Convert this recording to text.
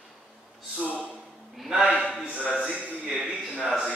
su najizrazitije vitnazi.